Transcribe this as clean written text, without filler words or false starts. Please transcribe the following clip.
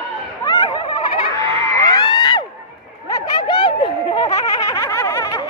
Nagkagod!